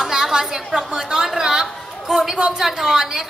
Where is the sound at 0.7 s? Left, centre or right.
Centre.